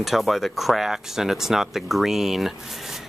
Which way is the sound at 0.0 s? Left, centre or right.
Centre.